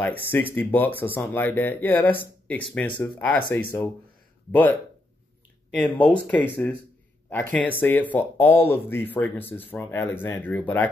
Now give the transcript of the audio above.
Like 60 bucks or something like that. Yeah, that's expensive. I say so. But in most cases, I can't say it for all of the fragrances from Alexandria, but I